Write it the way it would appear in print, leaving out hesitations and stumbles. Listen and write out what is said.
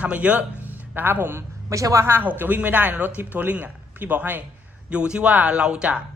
ทำมาเยอะนะครับผมไม่ใช่ว่า 56 จะวิ่งไม่ได้นะรถทริป touring อ่ะพี่บอกให้อยู่ที่ว่าเราจะ